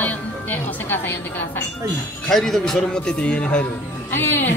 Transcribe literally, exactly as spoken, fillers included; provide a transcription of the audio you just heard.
で、お母さん呼んでください。はい。帰り時それ持ってて家に入る。はい。